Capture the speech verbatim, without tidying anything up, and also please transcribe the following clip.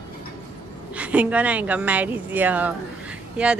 انگار نه انگار مریضیه ها. یاد.